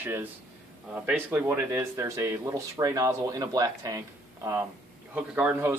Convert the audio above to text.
Is basically what it is, there's a little spray nozzle in a black tank. You hook a garden hose